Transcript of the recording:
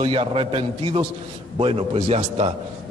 Y arrepentidos, bueno, pues ya está.